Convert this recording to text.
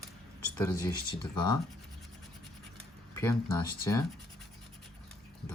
42, 15,